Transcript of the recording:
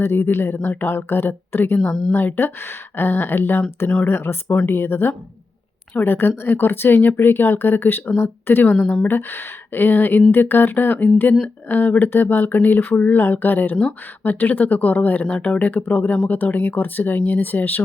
രീതിയിലായിരുന്നു കേട്ടോ ആൾക്കാർ അത്രയ്ക്ക് നന്നായിട്ട് എല്ലാത്തിനോട് റെസ്പോണ്ട് ചെയ്തത്. ഇവിടെയൊക്കെ കുറച്ച് കഴിഞ്ഞപ്പോഴേക്കും ആൾക്കാരൊക്കെ ഒത്തിരി വന്നു. നമ്മുടെ ഇന്ത്യക്കാരുടെ ഇന്ത്യൻ ഇവിടുത്തെ ബാൽക്കണിയിൽ ഫുൾ ആൾക്കാരായിരുന്നു. മറ്റിടത്തൊക്കെ കുറവായിരുന്നു കേട്ടോ. അവിടെയൊക്കെ പ്രോഗ്രാമൊക്കെ തുടങ്ങി കുറച്ച് കഴിഞ്ഞതിന് ശേഷം.